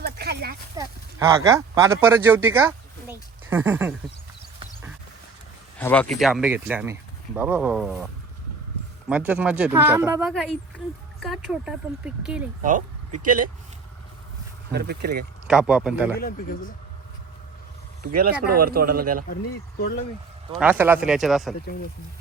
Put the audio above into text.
खाल्लं असतं. हा का? मग आता परत जेवती का? नाही. हा बा, किती आंबे घेतले आम्ही. बाबा बाबा, मज्जाच मज्जा आहे तुमच्या आता. हा आंबा बघा, इतका छोटा पण पिकेले. हो, पिकेले. अरे, पिकेले काय? कापू आपण त्याला. तू गेलास कुठं वर तोडायला त्याला? अरे नाही, तोडलं मी. असेल असेल, याच्यात असेल. त्याच्यामध्ये.